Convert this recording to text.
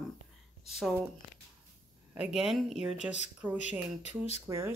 So again, you're just crocheting 2 squares.